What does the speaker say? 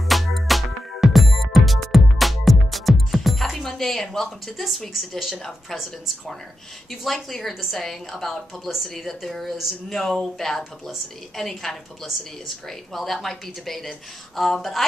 Happy Monday and welcome to this week's edition of President's Corner. You've likely heard the saying about publicity that there is no bad publicity. Any kind of publicity is great. Well, that might be debated, but I